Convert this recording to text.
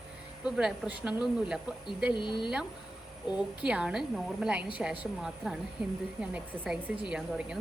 ഇപ്പോൾ പ്രശ്നങ്ങളൊന്നുമില്ല. അപ്പോൾ ഇതെല്ലാം ഓക്കെയാണ്. നോർമലായതിനു ശേഷം മാത്രമാണ് ഞാൻ എക്സസൈസ് ചെയ്യാൻ തുടങ്ങിയത്.